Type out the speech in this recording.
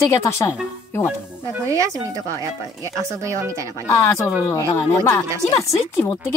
て気が達したないな。よかったと思う。だから冬休みとかはやっぱ遊ぶよみたいな感じで。ああ、そうそうそう。だからね、まあ、今スイッチ持ってけ。